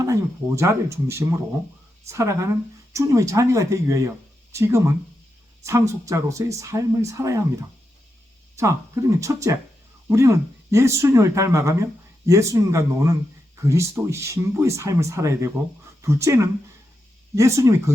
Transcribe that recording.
하나님 보좌를 중심으로 살아가는 주님의 자녀가 되기 위하여 지금은 상속자로서의 삶을 살아야 합니다. 자, 그러면 첫째, 우리는 예수님을 닮아가며 예수님과 노는 그리스도의 신부의 삶을 살아야 되고, 둘째는 예수님의